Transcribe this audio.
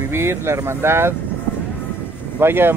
Vivir, la hermandad. Vaya.